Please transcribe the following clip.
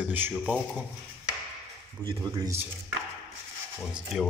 Следующую палку будет выглядеть, вот я.